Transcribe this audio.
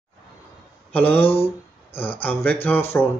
Hello, I'm Victor from